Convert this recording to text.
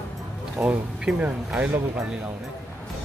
어우, 피면 I love Bali 나오네.